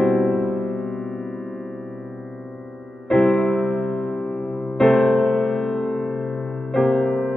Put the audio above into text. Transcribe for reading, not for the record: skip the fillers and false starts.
(no speech)